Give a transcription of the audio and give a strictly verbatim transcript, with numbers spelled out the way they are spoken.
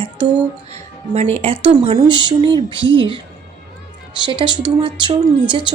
এত মানে এত মানুষজনের ভিড়, সেটা শুধুমাত্র নিজের।